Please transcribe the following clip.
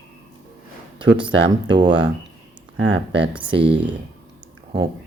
ชุด 3 ตัว 584 6